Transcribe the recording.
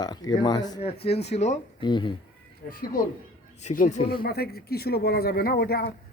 মাছ। Chain ছিল। হুম হুম। শিকল। শিকল ছিল। শিকলের মাথায় কি ছিল বলা যাবে না ওটা।